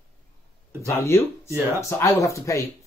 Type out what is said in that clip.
Value. Yeah. So I will have to pay.